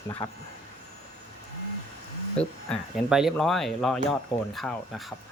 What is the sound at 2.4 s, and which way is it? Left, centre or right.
Speech, centre.